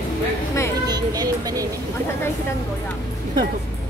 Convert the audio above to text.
Meh. Masa saya sedang goyang.